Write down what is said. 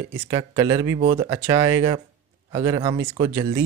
इसका कलर भी बहुत अच्छा आएगा। अगर हम इसको जल्दी।